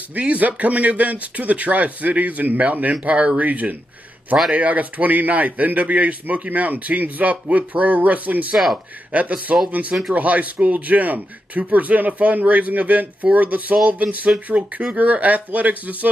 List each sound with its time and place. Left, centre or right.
0.1 s a man's voice: right